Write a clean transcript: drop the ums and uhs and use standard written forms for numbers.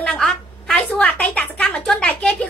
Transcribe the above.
នឹងអត់ហើយសួរអតីតសកម្មជនដែលគេភៀស។